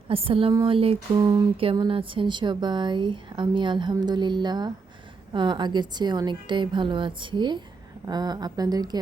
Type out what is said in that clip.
আসসালামু আলাইকুম, কেমন আছেন সবাই? আমি আলহামদুলিল্লাহ আগের চেয়ে অনেকটাই ভালো আছি। আপনাদেরকে।